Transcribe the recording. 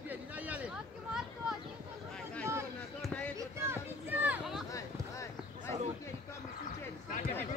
Piedi, dai Ale. Dai, dai, torna, torna, Edo, torna. Vai, vai, vai, sui piedi, Tommy, sui piedi.